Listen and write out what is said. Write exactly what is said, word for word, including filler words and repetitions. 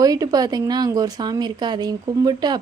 போயிட்டு பார்த்தீங்கன்னா அங்கே ஒரு சாமி இருக்குது, அதையும் கும்பிட்டு.